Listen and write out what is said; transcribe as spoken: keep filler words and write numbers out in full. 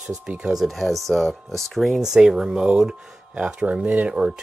Just because it has a, a screensaver mode. After a minute or